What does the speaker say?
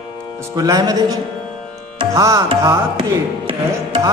इसको लय में देखें, धा धा ते धा।